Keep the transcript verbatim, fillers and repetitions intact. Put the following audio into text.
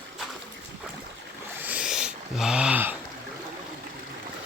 ആ.